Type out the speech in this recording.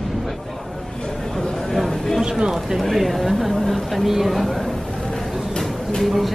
Franchement, t'as vu notre ami, il est déjà.